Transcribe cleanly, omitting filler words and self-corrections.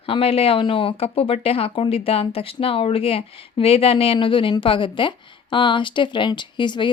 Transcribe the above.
ಆಮೇಲೆ ಅವನು ಕಪ್ಪು ಬಟ್ಟೆ ಹಾಕ್ಕೊಂಡಿದ್ದ ಅಂದ ತಕ್ಷಣ ಅವಳಿಗೆ ವೇದಾನೆ ಅನ್ನೋದು ನೆನಪಾಗುತ್ತೆ. ಅಷ್ಟೇ ಫ್ರೆಂಡ್ಸ್. Is.